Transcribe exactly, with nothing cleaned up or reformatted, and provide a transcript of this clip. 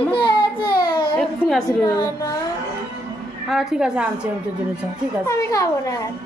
এক্ষুনি আসি। হ্যাঁ, ঠিক আছে, আনছি আমি তোর জন্য চা, ঠিক আছে। আমি খাবো না।